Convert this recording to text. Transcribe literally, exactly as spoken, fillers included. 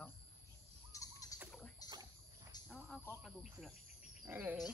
เอาเอาขอกระดุมเสือ เออ